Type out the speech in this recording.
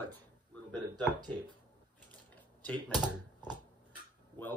A little bit of duct tape, tape measure,